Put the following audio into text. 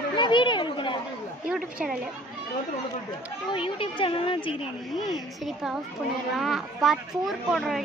என்ன வீடியோ எடுக்கிற? YouTube channel. ஓ, YouTube சேனல்லாம் வச்சுக்கிறியா நீ? சரி, இப்போ ஆஃப் பண்ணிடலாம். பார்ட் 4 போடுற.